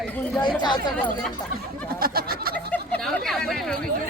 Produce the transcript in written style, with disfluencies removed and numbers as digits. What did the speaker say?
चहाचा.